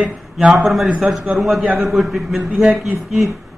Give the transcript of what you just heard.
यहाँ पर मैं रिसर्च करूंगा कि अगर कोई ट्रिक मिलती है कि इसकी।